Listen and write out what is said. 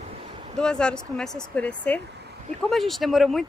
2 horas começa a escurecer. E como a gente demorou muito